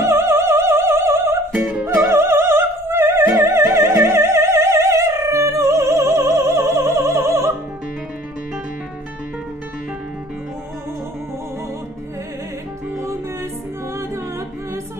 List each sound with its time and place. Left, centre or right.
0.0 s opera: right
1.5 s music: centre
2.0 s opera: right
3.3 s music: right